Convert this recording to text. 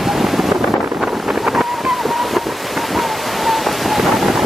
(no speech)